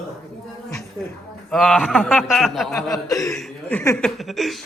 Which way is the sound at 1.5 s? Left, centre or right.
Centre.